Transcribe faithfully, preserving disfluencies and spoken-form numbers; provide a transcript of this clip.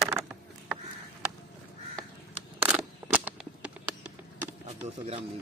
अब दो सौ ग्राम।